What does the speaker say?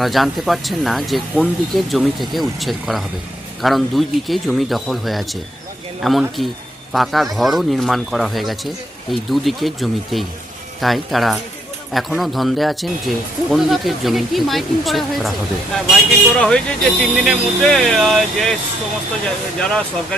তারা জানতে পারছেন না যে কোন দিকের জমি থেকে উচ্ছেদ করা হবে, কারণ দুই দিকেই জমি দখল হয়ে আছে। এমনকি পাকা ঘরও নির্মাণ করা হয়ে গেছে এই দুদিকের জমিতেই। তাই তারা এখনও ধন্দে আছেন যে কোন দিকের জমি থেকে উচ্ছেদ করা হবে। হ্যাঁ, মাইকিং করা হয়েছে যে 3 দিনের মধ্যে যে সমস্ত যারা সরকারি।